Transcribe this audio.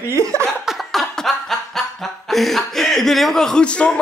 Ik weet niet of ik een goed stok.